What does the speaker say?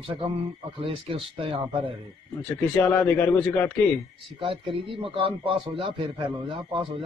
से कम अखिलेश के उस यहाँ पर रह रहे। अच्छा, किसी आला अधिकारी को शिकायत की? शिकायत करी थी, मकान पास हो जा फिर फैल हो जा, पास हो जा।